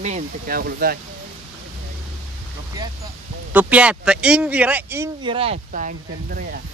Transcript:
Cavolo, dai. Doppietta. Doppietta, in diretta anche Andrea.